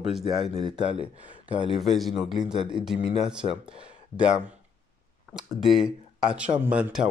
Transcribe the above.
Vorbesc de hainele tale care le vezi în oglinda dimineața, dar de acea mantaua.